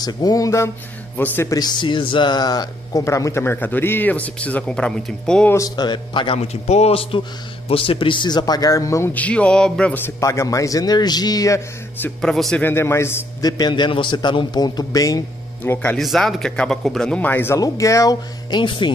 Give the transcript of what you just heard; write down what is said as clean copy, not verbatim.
Segunda, você precisa comprar muita mercadoria, você precisa comprar muito imposto, pagar muito imposto, você precisa pagar mão de obra, você paga mais energia, para você vender mais, dependendo, você está num ponto bem localizado, que acaba cobrando mais aluguel, enfim.